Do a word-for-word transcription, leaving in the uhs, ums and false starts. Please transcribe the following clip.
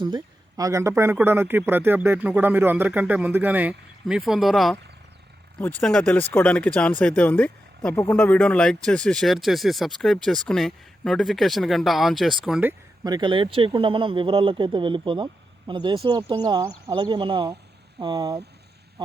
ఉంది. ఆ గంట పైన కూడా నొక్కి ప్రతి అప్డేట్ను కూడా మీరు అందరికంటే ముందుగానే మీ ఫోన్ ద్వారా ఉచితంగా తెలుసుకోవడానికి ఛాన్స్ అయితే ఉంది. తప్పకుండా వీడియోను లైక్ చేసి, షేర్ చేసి, సబ్స్క్రైబ్ చేసుకుని నోటిఫికేషన్ గంట ఆన్ చేసుకోండి. మరి ఇక లేట్ చేయకుండా మనం వివరాల్లోకి అయితే వెళ్ళిపోదాం. మన దేశవ్యాప్తంగా అలాగే మన ఆ,